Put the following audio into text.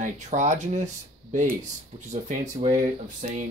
Nitrogenous base, which is a fancy way of saying